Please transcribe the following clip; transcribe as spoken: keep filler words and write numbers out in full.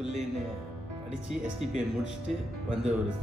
படித்து எஸ்டிபிஐ முடிச்சுட்டு வந்த ஒரு.